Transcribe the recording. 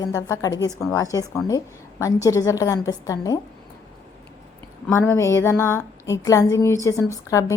తర్వాత కడిగేసుకోండి, వాష్ చేసుకోండి, మంచి రిజల్ట్ కనిపిస్తుంది. మనం ఏదైనా ఈ క్లెన్జింగ్ యూజ్ చేసిన స్క్రబ్బింగ్.